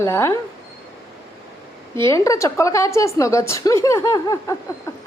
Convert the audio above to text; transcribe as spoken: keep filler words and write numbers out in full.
అలా ఏంట్రా చుక్కలు కాచేస్తున్నావు గచ్చు మీద?